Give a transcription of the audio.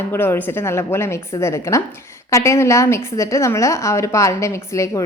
കൂടെ ഒഴിച്ചിട്ട് നല്ലപോലെ മിക്സ് ചെയ്തെടുക്കണം. കട്ടയൊന്നുമില്ലാതെ മിക്സ് ചെയ്തിട്ട് നമ്മൾ ആ ഒരു പാലിന്റെ മിക്സിലേക്ക്.